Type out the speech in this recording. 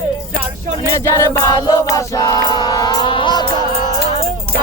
যার সনে যার ভালোবাসা।